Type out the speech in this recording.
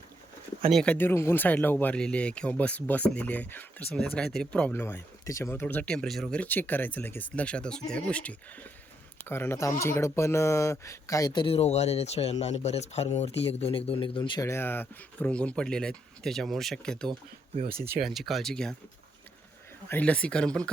आणि एखादी रुंगून साईडला उभारलेली आहे किंवा बसलेली आहे तर समजायचं काहीतरी प्रॉब्लेम आहे. त्याच्यामुळे थोडंसं टेम्परेचर वगैरे चेक करायचं लगेच, लक्षात असू त्या गोष्टी. कारण आता आमच्या इकडं पण काहीतरी रोग आलेले आहेत शेळ्यांना आणि बऱ्याच फार्मवरती एक दोन एक दोन एक दोन शेळ्या रुंगून पडलेल्या आहेत. त्याच्यामुळे शक्यतो व्यवस्थित शेळ्यांची काळजी घ्या आणि लसीकरण पण.